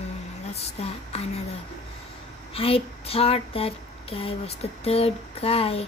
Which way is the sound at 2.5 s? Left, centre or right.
Left.